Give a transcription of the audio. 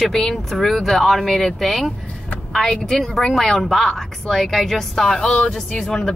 Shipping through the automated thing, I didn't bring my own box. Like, I just thought, oh, I'll just use one of the